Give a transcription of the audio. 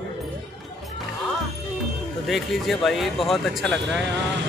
तो देख लीजिए भाई, बहुत अच्छा लग रहा है यहाँ।